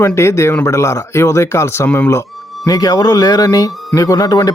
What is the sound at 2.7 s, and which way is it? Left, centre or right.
Speech, left.